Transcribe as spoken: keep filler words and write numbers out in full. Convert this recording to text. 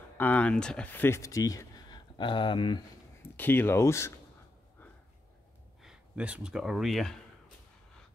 and fifty um, kilos. This one's got a rear